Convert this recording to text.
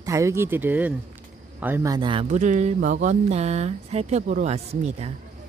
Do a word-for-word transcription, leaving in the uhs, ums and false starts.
다육이들은 얼마나 물을 먹었나 살펴보러 왔습니다.